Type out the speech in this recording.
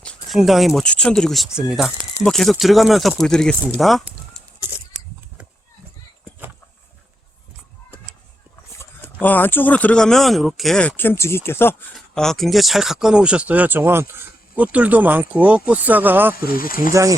상당히 뭐 추천드리고 싶습니다. 한번 계속 들어가면서 보여드리겠습니다. 안쪽으로 들어가면 이렇게 캠지기께서 굉장히 잘 가꿔 놓으셨어요. 정원 꽃들도 많고 꽃사가 그리고 굉장히